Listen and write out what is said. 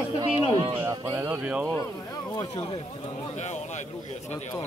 Kostadinović. Ako ne dobije ovo, Ovo ću uzeti. Gotovo.